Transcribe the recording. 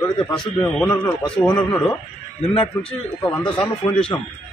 ఎవరైతే bus owner ఉన్నాడు నిన్నటి నుంచి ఒక 100 సార్లు ఫోన్ చేసినాం.